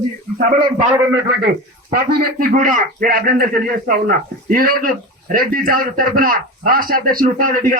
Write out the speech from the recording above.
సభలో పాల్గొన్నటువంటి ప్రతి వ్యక్తి కూడా నేను అభినందన తెలియజేస్తా ఉన్నా. ఈ రోజు రెడ్డి జాతి తరఫున రాష్ట్ర అధ్యక్షులు ఉపాధి రెడ్డి గారు.